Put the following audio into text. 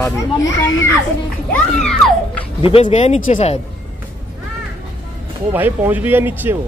Mummy कहेंगे। दीपेश गया नीचे शायद। वो भाई पहुंच भी गया नीचे वो।